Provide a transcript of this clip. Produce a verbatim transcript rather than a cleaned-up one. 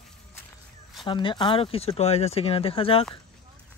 সামনে আরও কিছু টয়েস আছে কিনা দেখা যাক।